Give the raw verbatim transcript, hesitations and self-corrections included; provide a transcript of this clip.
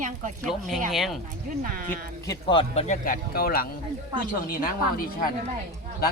ลมแห้งๆคิดคิดพอดบรรยากาศเกาหลัง คือช่วงนี้นางมาออดิชั่น